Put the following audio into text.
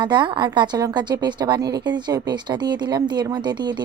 আদা আর কাঁচা লঙ্কার যে পেস্টটা বানিয়ে রেখে দিয়েছি ওই পেস্টটা দিয়ে দিলাম। দিয়ে এর মধ্যে দিয়ে দিলাম।